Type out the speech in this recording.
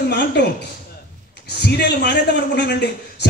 మానటం, serial మానేద్దాం అనుకున్నానండి.